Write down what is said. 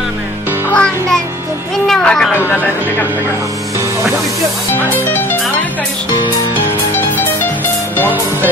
പിന്നെ.